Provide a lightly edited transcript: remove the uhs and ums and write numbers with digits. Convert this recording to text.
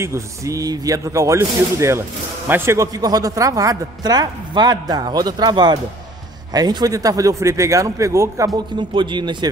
E vieram trocar o óleo filtro dela. Mas chegou aqui com a roda travada, travada, a roda travada. Aí a gente foi tentar fazer o freio pegar, não pegou, acabou que não pôde ir nesse